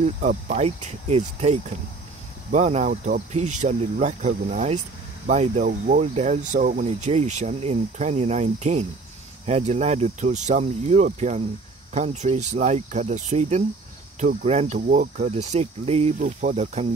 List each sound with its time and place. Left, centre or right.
0.0 s speech: right